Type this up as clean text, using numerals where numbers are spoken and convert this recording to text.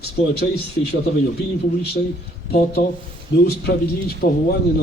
W społeczeństwie i światowej opinii publicznej po to, by usprawiedliwić powołanie.